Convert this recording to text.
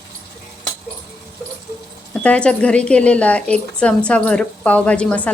आता ह्याच्यात घरी केलेला एक चमचाभर पावभाजी मसाला.